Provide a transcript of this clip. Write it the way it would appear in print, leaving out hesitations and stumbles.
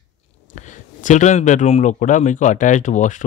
Children's బెడ్రూమ్లో కూడా మీకు అటాచ్డ్ వాష్రూమ్.